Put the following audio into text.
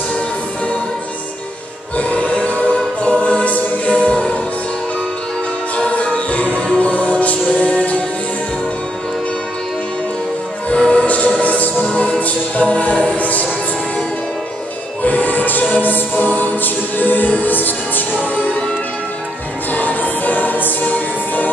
We just want to buy some food. We just want to lose control. On the fence, on the.